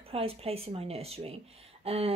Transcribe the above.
Prize place in my nursery.